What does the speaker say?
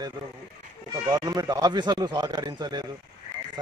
ఒక గవర్నమెంట్ ఆఫీసర్లు సహకరించలేదు.